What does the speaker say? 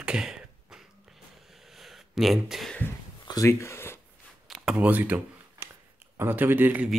Perché? Niente, così. A proposito, andate a vedere il video.